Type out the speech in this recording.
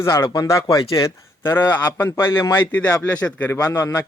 झाडं पण दाखवायचे आहेत. तर आपण पहिले माहिती द्या आपल्या शेतकरी बांधवांना.